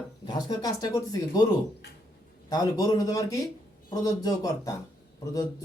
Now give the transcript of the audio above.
ঘাস খাওয়ার কাজটা করতেছে কি গরু, তাহলে গরু হলো তোমার কি প্রযোজ্য কর্তা, প্রযোজ্য।